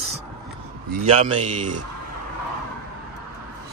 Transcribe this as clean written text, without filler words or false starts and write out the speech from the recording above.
Yummy.